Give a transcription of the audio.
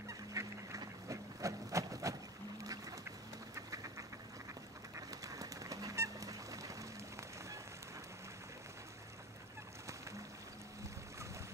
(no speech)